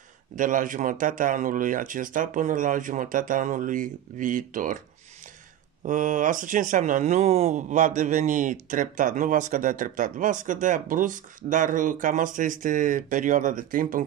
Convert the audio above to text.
De la jumătatea anului acesta până la jumătatea anului viitor. Asta ce înseamnă? Nu va deveni treptat, nu va scădea treptat, va scădea brusc, dar cam asta este perioada de timp în